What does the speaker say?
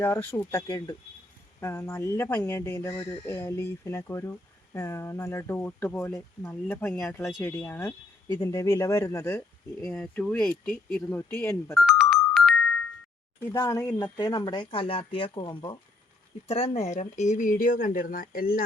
6 ഷൂട്ടൊക്കെ ഉണ്ട്. നല്ല ഭംഗിയുണ്ട്. ഇതിന്റെ ഒരു ലീഫിനൊക്കെ ഒരു നല്ല ഡോട്ട് പോലെ നല്ല ഭംഗിയായിട്ടുള്ള ചെടിയാണ്. ഇതിന്റെ വില വരുന്നത് 280, 280. ഇതാണ് ഇന്നത്തെ നമ്മുടെ കലാത്തിയ കോംബോ. ഇത്രയും നേരം ഈ വീഡിയോ കണ്ടിരുന്ന എല്ലാ